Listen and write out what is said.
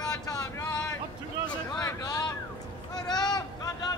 Right time, you alright? Up 2 dozen. Right, Dom. Right, Dom.